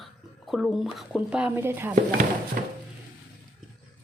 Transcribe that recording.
คุณลุงคุณป้าไม่ได้ทำแล้วค่ะ